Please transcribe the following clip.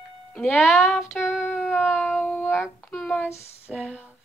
After I work myself.